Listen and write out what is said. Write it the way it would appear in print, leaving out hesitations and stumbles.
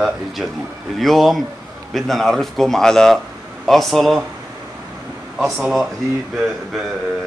الجديد. اليوم بدنا نعرفكم على أصلة. أصلة هي.